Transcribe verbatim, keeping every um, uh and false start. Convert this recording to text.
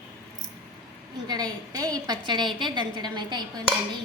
ఇక్కడైతే ఈ పచ్చడి అయితే దంచడం అయితే అయిపోయిందండి.